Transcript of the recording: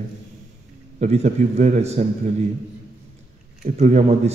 La vita più vera è sempre lì. E proviamo a